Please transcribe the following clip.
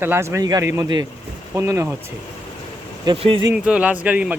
একটা লাশবাহী গাড়ির মধ্যে পণ্য নেওয়া হচ্ছে। ফ্রিজিং তো লাশ গাড়ি।